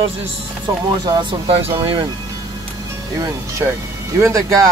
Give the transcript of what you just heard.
Is so much that sometimes I don't even check. Even the gas.